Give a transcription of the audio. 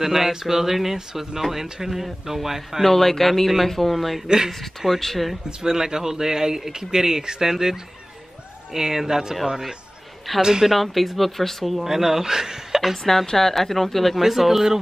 The nice wilderness with no internet, no Wi-Fi. No, like I need my phone. Like this is torture. It's been like a whole day. I keep getting extended, and that's about it. Haven't been on Facebook for so long. I know. And Snapchat, I don't feel like myself. Feels like a little